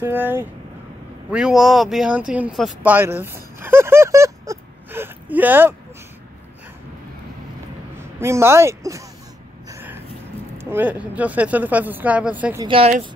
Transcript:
Today, we will be hunting for spiders. Yep. We might. We just hit 35 subscribers. Thank you guys.